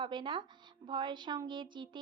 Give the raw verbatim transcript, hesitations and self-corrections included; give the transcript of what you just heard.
হবে না, ভয়ের সঙ্গে জিতে।